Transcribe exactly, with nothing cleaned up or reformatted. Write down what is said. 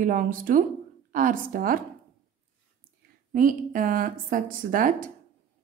Belongs to R star. ഇനി such that.